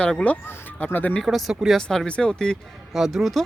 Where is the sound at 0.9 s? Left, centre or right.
Left.